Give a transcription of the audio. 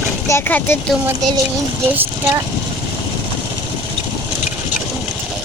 দেখাতে তোমাদের এই ড্রেসটা।